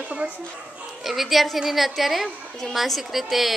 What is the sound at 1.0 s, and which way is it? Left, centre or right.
A woman's voice, centre.